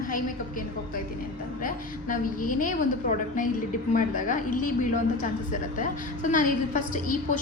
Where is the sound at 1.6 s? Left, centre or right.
Left.